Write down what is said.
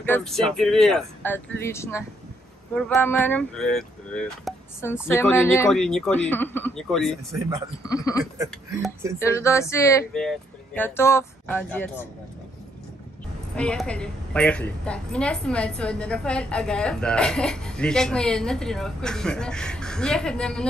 Всем привет! Отлично. Курбан Мэлим. Привет, привет. Сенсей Не кури, не кури, не кури, не кури. Фирдоси. Привет, привет. Готов? Молодец. Поехали. Поехали. Так, меня снимает сегодня Рафаэль Агаев. Да, лично. Как мы едем на тренировку лично. Ехать нам.